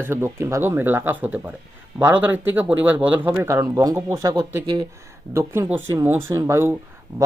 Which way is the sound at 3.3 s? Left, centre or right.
Right.